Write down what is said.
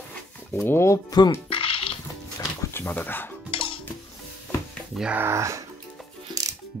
オープン。こっちまだだ。いやー。